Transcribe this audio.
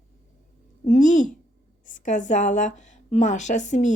Ні, сказала Маша.